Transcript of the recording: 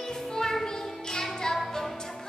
Before me and a book to put.